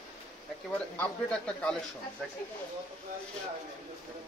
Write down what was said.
একেবারে আপডেট একটা কালেকশন দেখেন।